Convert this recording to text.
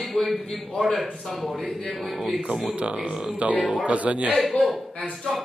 Он кому-то дал указание.